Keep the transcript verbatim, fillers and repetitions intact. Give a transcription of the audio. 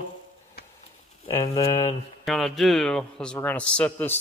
And then what we're gonna do is we're gonna set this